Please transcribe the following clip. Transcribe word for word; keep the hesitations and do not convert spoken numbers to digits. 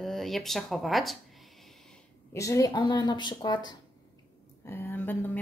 je przechować. Jeżeli one na przykład będą miały